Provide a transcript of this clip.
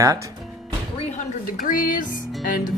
At 300 degrees and